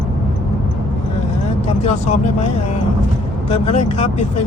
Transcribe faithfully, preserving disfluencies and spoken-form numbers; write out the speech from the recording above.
อ่าจำที่เราซ้อมได้ไหมอ่าเติมคันเร่งครับ ปิดไฟ